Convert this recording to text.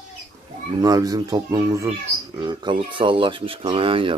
Bunlar bizim toplumumuzun kalıtsallaşmış kanayan.